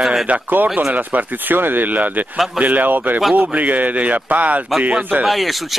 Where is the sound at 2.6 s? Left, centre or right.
Right.